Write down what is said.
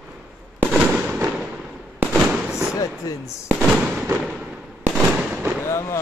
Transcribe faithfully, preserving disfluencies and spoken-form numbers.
Settings. Yeah, man.